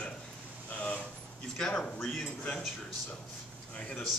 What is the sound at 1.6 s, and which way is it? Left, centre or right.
Speech, centre.